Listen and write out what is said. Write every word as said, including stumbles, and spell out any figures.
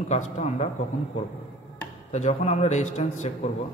কাজটা আমরা কখন করব? তা যখন আমরা রেজিস্ট্যান্স চেক করব।